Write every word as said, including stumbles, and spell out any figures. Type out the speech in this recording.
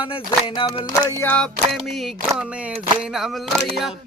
যে নাম লইয়া প্রেমিক গণে, যে নাম লইয়া।